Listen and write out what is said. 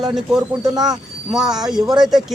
కోరుకుంటున్నా. మా ఎవరైతే